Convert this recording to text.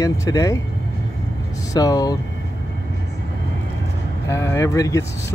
Today, so everybody gets to